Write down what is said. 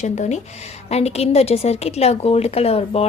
తోని. అండ్ కింద వచ్చేసరికి ఇట్లా గోల్డ్ కలర్.